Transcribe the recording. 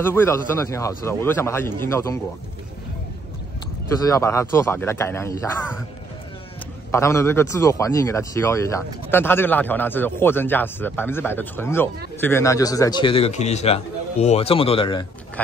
但是味道是真的挺好吃的，我都想把它引进到中国，就是要把它做法给它改良一下，把他们的这个制作环境给它提高一下。但它这个辣条呢是货真价实，100%的纯肉。这边呢就是在切这个 kilishi 了，哇，这么多的人，看。